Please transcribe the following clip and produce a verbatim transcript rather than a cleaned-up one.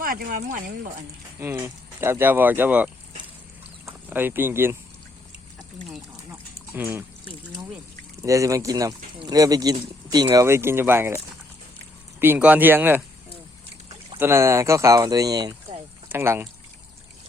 ว่าจะมาม่วนนี่มันบ่อัน อืมจับจับบอกจับบอกเอาไปปิ้งกิน เอาเป็นไงออกเนาะ อืม กินกินน้องเว้น เดี๋ยวจะมากินน้ำเรือไปกินปิ้งแล้วไปกินอยู่บ้านกันเลยปิ้งก่อนเที่ยงเลยตัวนั้นน่ะขาวๆตัวนี้ ใส่ ทั้งหลัง